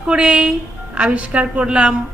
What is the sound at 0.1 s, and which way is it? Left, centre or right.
A woman's voice, centre.